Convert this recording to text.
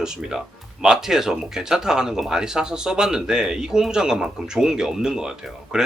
좋습니다. 마트에서 뭐 괜찮다 하는 거 많이 사서 써봤는데 이 고무장갑만큼 좋은 게 없는 것 같아요.